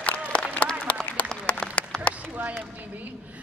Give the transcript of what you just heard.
In my mind, anyway. Curse you, IMDb.